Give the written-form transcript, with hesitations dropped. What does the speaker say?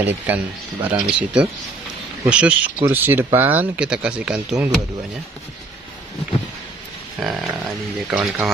Selipkan barang di situ. Khusus kursi depan kita kasih kantung dua-duanya. Nah, ini dia kawan-kawan.